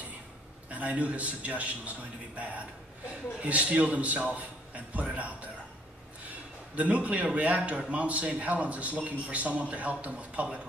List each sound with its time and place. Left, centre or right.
0.7 s a man's voice: right
6.7 s a man's voice: right